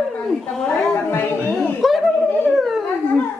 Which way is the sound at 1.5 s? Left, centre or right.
Centre.